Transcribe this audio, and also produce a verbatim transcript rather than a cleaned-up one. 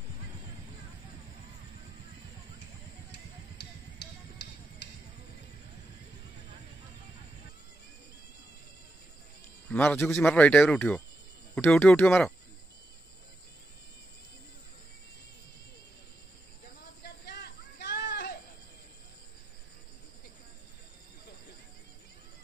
ମାର ଝିକୁଛି ମାର, ଏଇ ଟାଇପ୍ରେ ଉଠିବ, ଉଠିବ, ଉଠିବ, ଉଠିବ, ମାର।